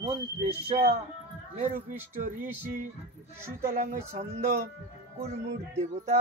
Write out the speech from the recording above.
মন্ত্রেশ মেরুপৃষ্ঠ ঋষি সুতলাঙ্গ ছন্দ কুর্মুর দেবতা।